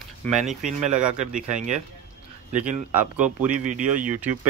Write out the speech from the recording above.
Mannequin में लगाकर दिखाएंगे, लेकिन आपको पूरी वीडियो यूट्यूब पे।